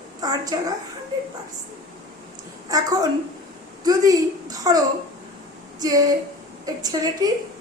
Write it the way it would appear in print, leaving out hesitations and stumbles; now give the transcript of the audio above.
তার জায়গায় 100%। এখন যদি ধরো যে ছেলেটির